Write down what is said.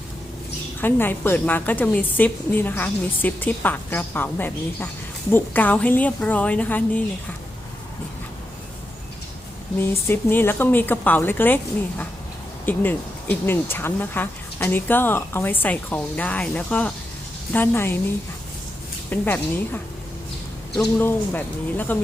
ข้างในเปิดมาก็จะมีซิปนี่นะคะ มีซิปที่ปากกระเป๋าแบบนี้ค่ะ บุกาวให้เรียบร้อยนะคะ นี่เลยค่ะ นี่ค่ะ มีซิปนี่แล้วก็มีกระเป๋าเล็กๆนี่ค่ะ อีกหนึ่งชั้นนะคะ อันนี้ก็เอาไว้ใส่ของได้แล้วก็ ด้านในนี่ค่ะ เป็นแบบนี้ค่ะ โล่งๆแบบนี้แล้วก็มี